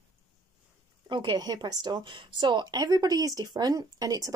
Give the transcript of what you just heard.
Okay, hey presto. So everybody is different, and it's